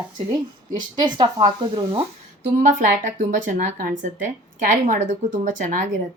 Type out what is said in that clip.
Actually ಎಷ್ಟೇ stuff ಹಾಕಿದ್ರೂ ತುಂಬ ಫ್ಲ್ಯಾಟಾಗಿ ತುಂಬ ಚೆನ್ನಾಗಿ ಕಾಣಿಸುತ್ತೆ. ಕ್ಯಾರಿ ಮಾಡೋದಕ್ಕೂ ತುಂಬ ಚೆನ್ನಾಗಿರುತ್ತೆ.